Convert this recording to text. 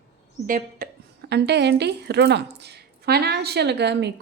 డెప్ట్ అంటే ఏంటి? రుణం. ఫైనాన్షియల్గా మీకు.